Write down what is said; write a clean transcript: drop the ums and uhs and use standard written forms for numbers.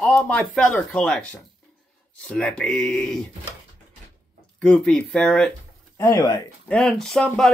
All my feather collection. Slippy. Goofy ferret. Anyway, and somebody.